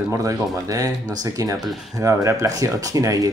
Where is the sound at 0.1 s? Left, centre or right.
Centre.